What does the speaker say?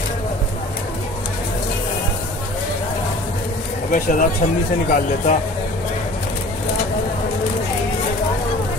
अबे शदाब छन्नी से निकाल लेता।